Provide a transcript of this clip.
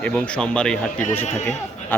এবং সোমবার এই হাটটি বসে থাকে।